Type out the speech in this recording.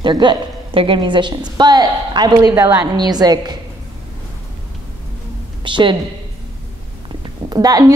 They're good. They're good musicians. But I believe that Latin music